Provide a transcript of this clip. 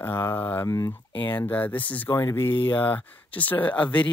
And this is going to be just a video.